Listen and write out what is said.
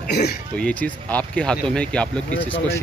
तो ये चीज़ आपके हाथों में है कि आप लोग किस चीज़ को।